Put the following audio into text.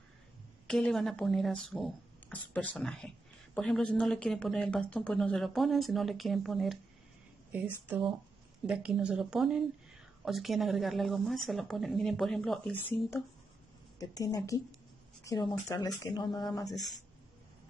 qué le van a poner a su personaje. Por ejemplo, si no le quieren poner el bastón, pues no se lo ponen. Si no le quieren poner esto de aquí, no se lo ponen. O si quieren agregarle algo más, se lo ponen. Miren, por ejemplo, el cinto que tiene aquí. Quiero mostrarles que no nada más es.